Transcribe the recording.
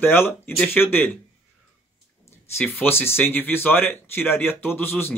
Dela e deixei o dele. Se fosse sem divisória, tiraria todos os